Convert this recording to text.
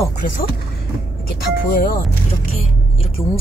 그래서 이렇게 다 보여요. 이렇게.